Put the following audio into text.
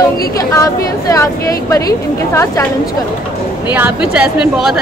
कहूँगी कि आप भी इनसे आके एक बारी इनके साथ चैलेंज करो। नहीं, आप भी जैस्मिन बहुत।